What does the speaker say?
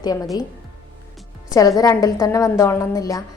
മതി. ചിലത് രണ്ടിൽ തന്നെ വെന്തോളണമെന്നില്ല.